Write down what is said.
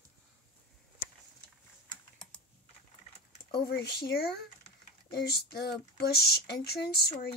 Over here, there's the bush entrance where